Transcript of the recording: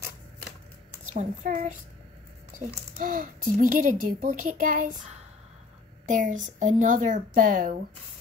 This one first. Did we get a duplicate, guys? There's another bow.